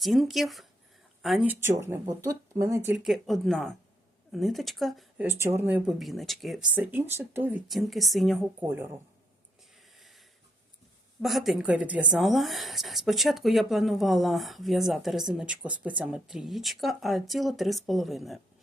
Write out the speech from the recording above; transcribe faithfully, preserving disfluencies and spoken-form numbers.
Відтінків, аніж чорний, бо тут в мене тільки одна ниточка з чорної бобіночки, все інше то відтінки синього кольору. Багатенько я відв'язала. Спочатку я планувала в'язати резиночку спицями трієчка, а тіло три з половиною.